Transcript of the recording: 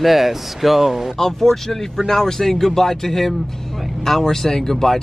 Let's go. Unfortunately for now, we're saying goodbye to him and we're saying goodbye.